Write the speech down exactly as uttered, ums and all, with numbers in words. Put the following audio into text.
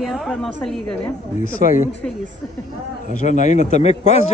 Para nossa liga, né? Isso aí. Muito feliz. A Janaína também quase.